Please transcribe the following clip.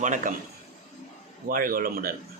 வணக்கம், வாழ்க வளமுடன்.